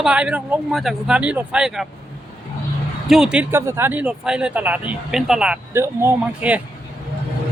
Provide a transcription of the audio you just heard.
บายพี่น้องลงมาจากสถานีรถไฟครับ อยู่ติดกับสถานีรถไฟเลยตลาดนี้ เป็นตลาดเดอะมอลล์บางแค